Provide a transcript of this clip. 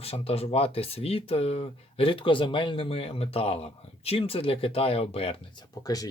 Шантажувати світ рідкоземельними металами. Чим це для Китаю обернеться? Покажіть.